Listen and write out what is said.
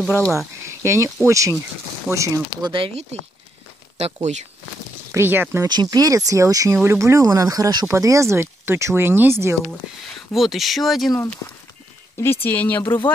Собрала. И они очень, очень он плодовитый. Такой приятный очень перец. Я очень его люблю. Его надо хорошо подвязывать. То, чего я не сделала. Вот еще один он. Листья я не обрываю.